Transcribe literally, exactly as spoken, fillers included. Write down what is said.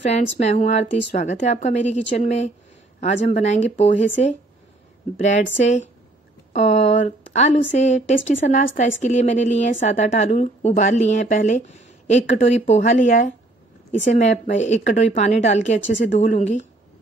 Friends, मैं हूं आरती। स्वागत है आपका मेरी किचन में। आज हम बनाएंगे पोहे से, ब्रेड से और आलू से टेस्टी सा नाश्ता। इसके लिए मैंने लिए हैं सात आठ आलू उबाल लिए हैं पहले। एक कटोरी पोहा लिया है, इसे मैं एक कटोरी पानी डाल के अच्छे से धो लूँगी।